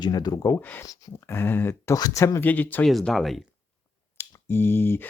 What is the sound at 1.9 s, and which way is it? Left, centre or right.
Speech, left.